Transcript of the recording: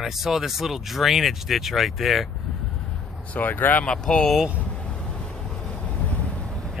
I saw this little drainage ditch right there. So I grabbed my pole.